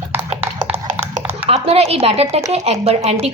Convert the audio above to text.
আপনারা এই ব্যাটারটাকে একবার অ্যান্টি